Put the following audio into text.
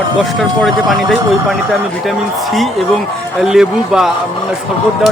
10টার পরে যে পানি দেয় ওই পানিতে আমি ভিটামিন সি এবং লেবু বা শরবত দেওয়ার।